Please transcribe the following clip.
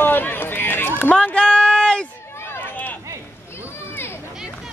Come on, guys!